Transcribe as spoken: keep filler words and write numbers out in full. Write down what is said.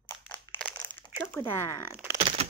Chocolate.